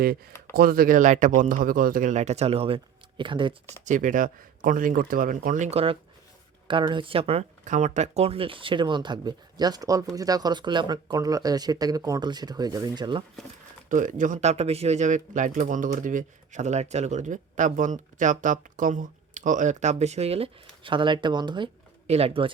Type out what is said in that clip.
কততে গেলে লাইটটা বন্ধ হবে, কততে গেলে লাইটটা চালু হবে, এখান থেকে চেপে এটা কন্ট্রোলিং করতে পারবেন। কন্ট্রোলিং করার কারণে হচ্ছে আপনার খামারটা কন্ট্রোল শেডের মতন থাকবে। জাস্ট অল্প কিছু টাকা খরচ করলে আপনার কন্ট্রোল শেডটা কিন্তু কন্ট্রোল শেড হয়ে যাবে ইনশাল্লাহ। তো যখন তাপটা বেশি হয়ে যাবে লাইটগুলো বন্ধ করে দিবে, সাদা লাইট চালু করে দিবে। তাপ বন্ধ, তাপ কম, তাপ বেশি হয়ে গেলে সাদা লাইটটা বন্ধ হয়ে এই লাইটগুলো।